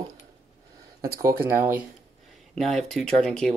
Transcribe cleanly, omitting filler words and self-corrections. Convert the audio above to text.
That's cool because now I have two charging cables.